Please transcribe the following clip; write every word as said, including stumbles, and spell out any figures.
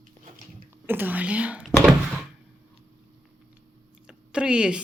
Далі. Три.